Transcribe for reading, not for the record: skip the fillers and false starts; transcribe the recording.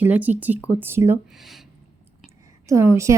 চিকচিক করছিল। তো সে।